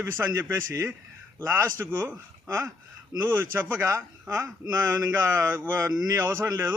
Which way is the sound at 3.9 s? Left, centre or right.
Right.